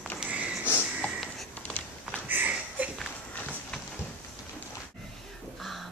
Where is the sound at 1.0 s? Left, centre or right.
Left.